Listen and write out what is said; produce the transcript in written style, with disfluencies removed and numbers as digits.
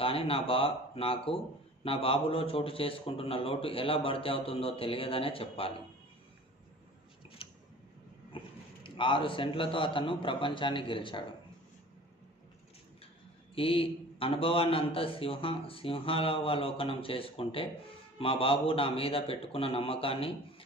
కానీ నాకు నా బాబులో చోటు చేసుకుంటున్న లోటు ఎలా భర్తీ అవుతుందో తెలియదనే చెప్పాలి. 6 సెంట్లతో అతను ప్రపంచాన్ని గెలిచాడు. ఈ అనుభవాన్నంతా సింహావలోకనం చేసుకుంటే మా బాబు నా మీద పెట్టుకున్న నమ్మకాన్ని.